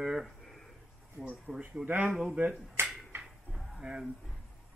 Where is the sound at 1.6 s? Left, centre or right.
Right.